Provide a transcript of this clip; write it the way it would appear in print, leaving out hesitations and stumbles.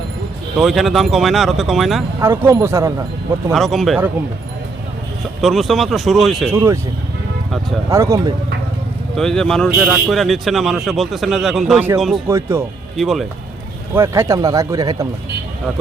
তো ওইখানে দাম কমায় না, আড়তে কমায় না? আরো কমবো স্যার, না বর্তমানে। আরো কমবে? আরো কমবে। তরমুজ তো মাত্র শুরু হয়েছে। শুরু হয়েছে। আচ্ছা। আরো কমবে। তো এই যে মানুষ যে রাগ করে নিচ্ছে না, মানুষে বলতেছে না যে এখন দাম কম? কই তো। কি বলে? কয় খাইতাম না, রাগ করে খাইতাম না। রাগ।